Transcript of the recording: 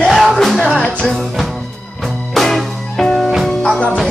Every night I got to.